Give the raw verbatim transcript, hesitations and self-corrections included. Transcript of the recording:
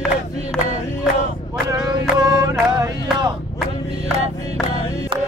فينا هي والعيون هي والمياه فينا هي.